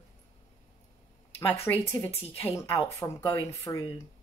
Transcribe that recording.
My creativity came out from going through